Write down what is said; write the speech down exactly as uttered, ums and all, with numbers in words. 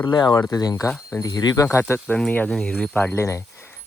लय आवडते त्यांका, पण ती हिरवी पण खातात, पण मी अजून हिरवी पाडले नाही.